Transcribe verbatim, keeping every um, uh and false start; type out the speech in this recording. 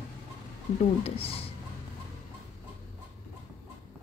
Do this.